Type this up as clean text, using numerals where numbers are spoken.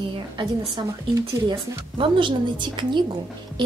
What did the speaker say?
Один из самых интересных. Вам нужно найти книгу и